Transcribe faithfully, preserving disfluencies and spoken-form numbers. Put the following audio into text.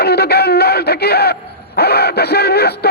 বন্দুকের নল ঠেকিয়ে আমার দেশের।